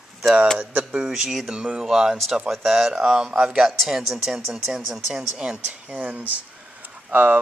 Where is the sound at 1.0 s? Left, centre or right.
Centre.